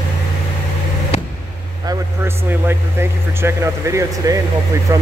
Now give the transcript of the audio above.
I would personally like to thank you for checking out the video today, and hopefully from